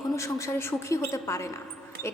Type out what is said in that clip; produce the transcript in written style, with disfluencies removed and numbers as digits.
কখনো সংসারে সুখী হতে পারে না।